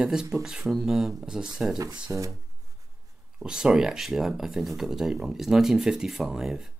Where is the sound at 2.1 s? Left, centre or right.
Right.